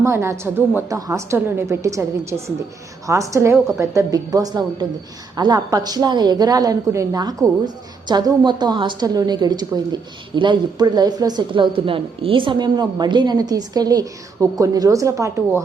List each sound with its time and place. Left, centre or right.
0.0 s a woman's voice: centre